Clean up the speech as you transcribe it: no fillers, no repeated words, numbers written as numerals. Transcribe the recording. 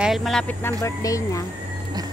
Dahil malapit na ang birthday niya.